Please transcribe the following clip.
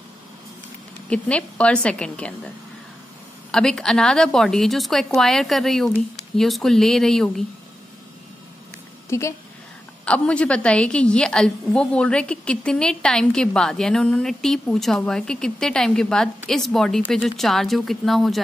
कितने पर सेकंड के अंदर। अब एक अनादर बॉडी है जो उसको एक्वायर कर रही होगी, ये उसको ले रही होगी, ठीक है। अब मुझे बताइए कि ये वो बोल रहे हैं कि कितने टाइम के बाद, यानी उन्होंने टी पूछा हुआ है कि कितने टाइम के बाद इस बॉडी पे जो चार्ज है वो कितना हो जाएगा।